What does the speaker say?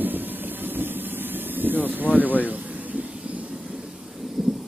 Все, сваливаю.